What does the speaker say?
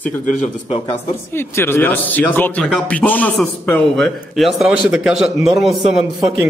Secret Village of the Spellcasters. И ти разбира се, си И аз имах ръка готин пич. Пълна с спелове. И аз трябваше да кажа Normal Summon fucking.